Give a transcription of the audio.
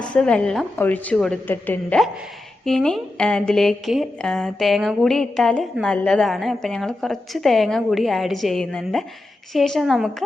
വെള്ളം ഒഴിച്ചു കൊടുത്തിട്ടുണ്ട്. ഇനി ഇതിലേക്ക് തേങ്ങ കൂടി ഇട്ടാൽ നല്ലതാണ്. അപ്പം ഞങ്ങൾ കുറച്ച് തേങ്ങ കൂടി ആഡ് ചെയ്യുന്നുണ്ട്. ശേഷം നമുക്ക്